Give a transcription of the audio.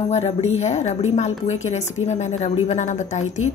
हुआ रबड़ी है। रबड़ी मालपुए की रेसिपी में मैंने रबड़ी बनाना बताई थी।